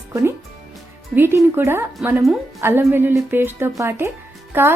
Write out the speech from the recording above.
వీటిని కూడా మనము అల్లం వెల్లుల్లి పేస్ట్తో పాటే.